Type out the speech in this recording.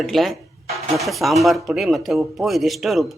ಕಡಲೆ ಮತ್ತು ಸಾಂಬಾರು ಪುಡಿ ಮತ್ತು ಉಪ್ಪು, ಇದಿಷ್ಟು.